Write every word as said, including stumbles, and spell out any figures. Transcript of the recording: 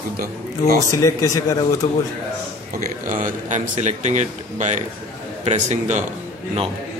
To the top. वो select कैसे करा वो तो बोल। Okay, uh, I'm selecting it by pressing the knob.